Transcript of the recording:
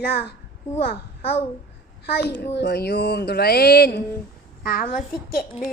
La huwa hau hayyul Qayyum tu lain. Sama sikit.